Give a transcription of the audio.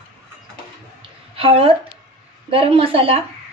हळद, गरम मसाला.